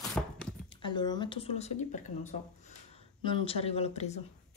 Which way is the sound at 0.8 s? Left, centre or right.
Centre.